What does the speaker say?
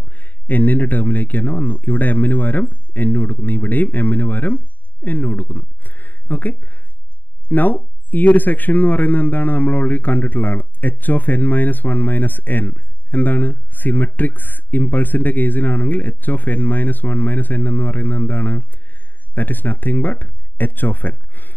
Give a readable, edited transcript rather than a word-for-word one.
എന്നിന്റെ ടേമിലേക്ക് തന്നെ വന്നു. ഇവിടെ എമ്മിന് പകരം എൻ കൊടുക്കുന്നു, ഇവിടെയും എമ്മിന് പകരം എൻ കൊടുക്കുന്നു. ഓക്കെ, now ഈ ഒരു സെക്ഷൻ എന്ന് പറയുന്നത് എന്താണ്? നമ്മൾ ഓൾറെഡി കണ്ടിട്ടുള്ളതാണ്. H of n minus one minus n എന്താണ്? സിമെട്രിക്സ് ഇമ്പൾസിന്റെ കേസിലാണെങ്കിൽ h of n minus one minus n എന്ന് പറയുന്നത് എന്താണ്? That is nothing but h of n.